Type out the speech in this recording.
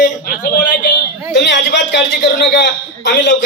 असं बोलायचं. तुम्ही अजिबात काळजी करू नका, आम्ही लवकर.